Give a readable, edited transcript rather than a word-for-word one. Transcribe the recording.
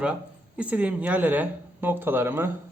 İstediğim yerlere noktalarımı